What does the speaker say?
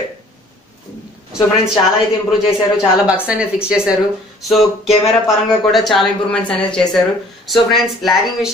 So friends, చాలా అయితే improve చేశారు, చాలా బగ్స్ అనేది ఫిక్స్ చేశారు. సో కెమెరా పరంగా కూడా చాలా ఇంప్రూవ్మెంట్స్ అనేది చేశారు. So friends, lagging విషయం.